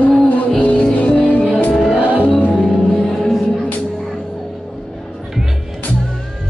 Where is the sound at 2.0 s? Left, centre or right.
Right.